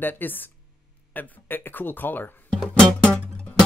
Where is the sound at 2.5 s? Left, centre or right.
Centre.